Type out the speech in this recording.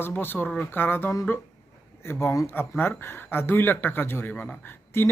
বছর কারাদণ্ড এবং আপনার 2 লাখ টাকা জরিমানা।